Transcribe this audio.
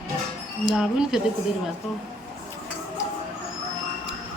দারুণ খেতে খুদের ভাত।